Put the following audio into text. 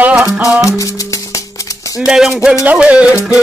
Le yangolla we.